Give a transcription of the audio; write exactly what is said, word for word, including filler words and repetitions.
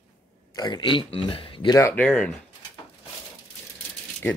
I can eat and get out there and get